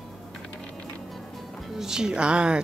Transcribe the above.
日记，哎。